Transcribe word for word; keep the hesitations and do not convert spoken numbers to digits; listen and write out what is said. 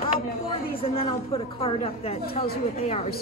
I'll pour these and then I'll put a card up that tells you what they are.